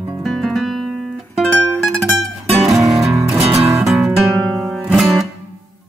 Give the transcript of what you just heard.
(no speech)